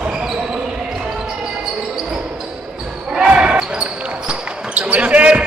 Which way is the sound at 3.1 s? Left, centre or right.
Centre.